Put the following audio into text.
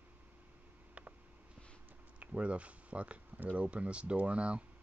Where the fuck? I gotta open this door now.